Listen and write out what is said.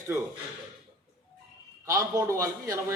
Compound వాళ్ళకి 80.